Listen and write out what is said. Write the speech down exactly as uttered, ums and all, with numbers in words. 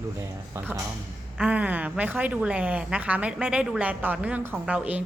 ดูแลตอนเช้า อ่าไม่ค่อยดูแลนะคะ ไม่ไม่ได้ดูแลต่อเนื่องของเราเอง